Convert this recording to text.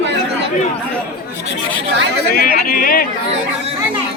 अरे.